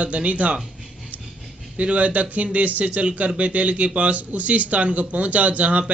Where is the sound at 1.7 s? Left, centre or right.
Right.